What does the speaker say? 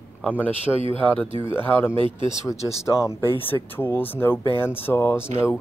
I'm going to show you how to make this with just basic tools, no bandsaws, no